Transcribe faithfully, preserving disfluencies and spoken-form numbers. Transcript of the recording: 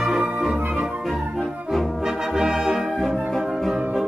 (no speech)